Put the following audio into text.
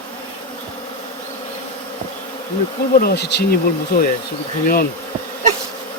오늘 꿀벌 아가씨 진이 뭘 무서워해. 지금 보면.